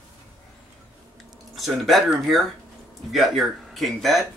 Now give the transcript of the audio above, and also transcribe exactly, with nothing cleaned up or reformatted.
So in the bedroom here, you've got your king bed.